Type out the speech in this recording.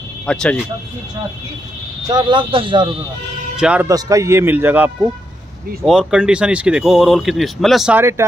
अच्छा जी, सब चीज साथ की 4,10,000 रुपये का। 4.10 का ये मिल जाएगा आपको। और कंडीशन इसकी देखो ओवरऑल कितनी, मतलब सारे।